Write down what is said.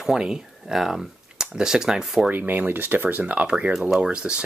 The 6940 mainly just differs in the upper here. The lower is the same.